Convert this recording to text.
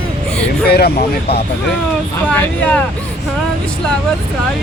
ఏం పేరమ్మా మీ పాపది? శ్రావ్య, విశ్లావత్ శ్రావ్య.